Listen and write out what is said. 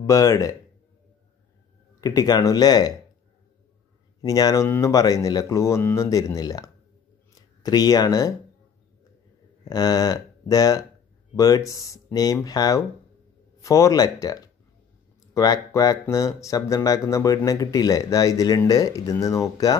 Bird കിട്ടിക്കാണൂല്ലേ? ഇനി ഞാനൊന്നും പറയുന്നില്ല, ക്ലൂ ഒന്നും തരുന്നില്ല. 3 ആണ്. The bird's name have 4 letter. Quack quack എന്ന് ശബ്ദം ഉണ്ടാക്കുന്ന ബേർഡിനെ കിട്ടിയില്ലേ? ഇതാ ഇതിലുണ്ട്, ഇതിന്ന് നോക്കുക.